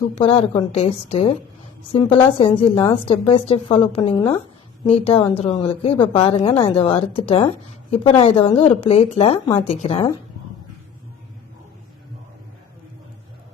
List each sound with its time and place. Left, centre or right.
0.2 s speech: left